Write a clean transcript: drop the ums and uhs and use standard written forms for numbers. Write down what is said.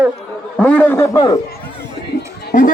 మీడియాకు చెప్పారు. ఇది.